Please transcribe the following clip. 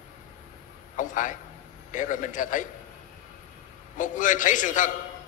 Không phải. Để rồi mình sẽ thấy. Một người thấy sự thật.